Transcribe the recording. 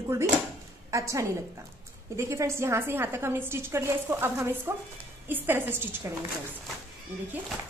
बिल्कुल भी अच्छा नहीं लगता। ये देखिए फ्रेंड्स, यहाँ से यहाँ तक हमने स्टिच कर लिया इसको। अब हम इसको इस तरह से स्टिच करेंगे फ्रेंड्स। ये देखिए।